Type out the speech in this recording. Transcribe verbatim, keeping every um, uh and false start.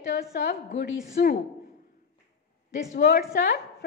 Letters of Gudisu. These words are.